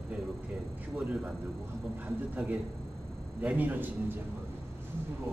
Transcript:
이렇게 큐거리를 만들고 한번 반듯하게 내밀어지는지 한번 스스로.